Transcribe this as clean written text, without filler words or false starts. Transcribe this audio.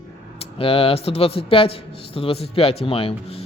125, 125 маємо.